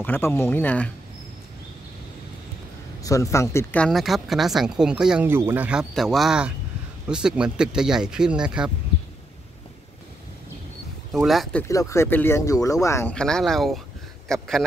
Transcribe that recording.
คณะประมงนี่นะ ส่วนฝั่งติดกันนะครับ คณะสังคมก็ยังอยู่นะครับ แต่ว่า รู้สึกเหมือนตึกจะใหญ่ขึ้นนะครับ ดูแลตึกที่เราเคยไปเรียนอยู่ระหว่างคณะเรากับคณะ